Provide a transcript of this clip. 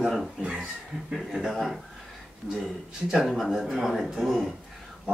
나는 분이지. 내가 이제 실장님한테 통화를 했더니.